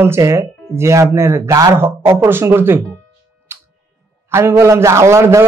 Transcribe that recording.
বলছে যে আপনার গার অপারেশন করতে হইব। আমি বললাম যে আল্লাহর দেওয়া।